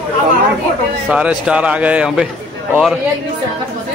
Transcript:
सारे स्टार आ गए यहाँ पे। और।